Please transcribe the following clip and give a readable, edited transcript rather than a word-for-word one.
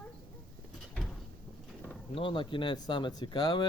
Ну, на кінець саме цікаве.